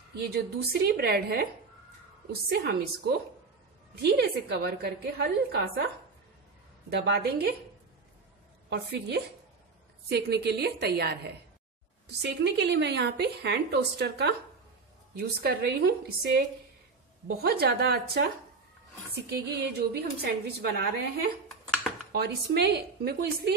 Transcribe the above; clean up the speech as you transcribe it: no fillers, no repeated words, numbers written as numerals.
ये जो दूसरी ब्रेड है उससे हम इसको धीरे से कवर करके हल्का सा दबा देंगे और फिर ये सेकने के लिए तैयार है। तो सेकने के लिए मैं यहाँ पे हैंड टोस्टर का यूज कर रही हूँ। इससे बहुत ज्यादा अच्छा सिकेगी ये जो भी हम सैंडविच बना रहे हैं। और इसमें मेरे को इसलिए